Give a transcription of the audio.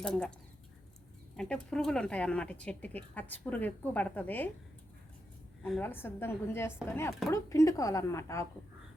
శుద్ధంగా అంటే పురుగులు ఉంటాయి అన్నమాట చెట్టుకి, పచ్చి పురుగు ఎక్కువ పడుతుంది. అందువల్ల శుద్ధంగా గుంజేసుకొని అప్పుడు పిండుకోవాలన్నమాట ఆకు.